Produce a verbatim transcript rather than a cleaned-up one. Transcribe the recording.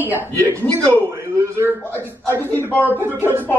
Yeah, can you go away, loser? I just, I just need to borrow a pencil. Can I just borrow?